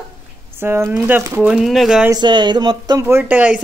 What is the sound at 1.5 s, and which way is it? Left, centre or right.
Speech, centre.